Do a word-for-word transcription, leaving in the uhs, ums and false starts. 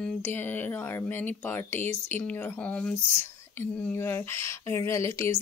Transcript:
There are many parties in your homes, in your relatives.